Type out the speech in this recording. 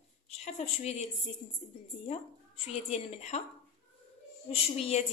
شحرتها بشوية ديال الزيت البلدية، شوية ديال الملحة وشوية.